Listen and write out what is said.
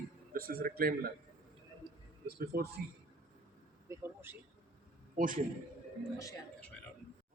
This is reclaimed land. This before sea. Before ocean. Ocean. Ocean.